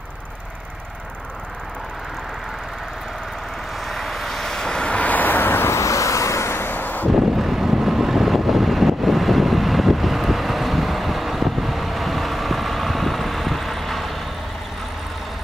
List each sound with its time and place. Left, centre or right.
3.8 s vehicle: centre; by 5.8 s left
5.8 s vehicle: left
7.1 s vehicle: centre